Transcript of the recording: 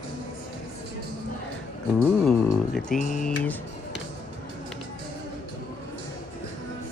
Ooh, look at these.